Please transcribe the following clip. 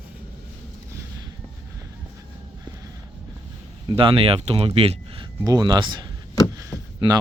Даний автомобіль був у нас на